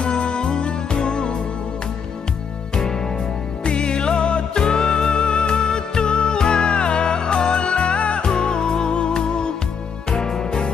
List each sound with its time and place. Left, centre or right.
0.0 s music: left
3.6 s music: left
10.1 s music: left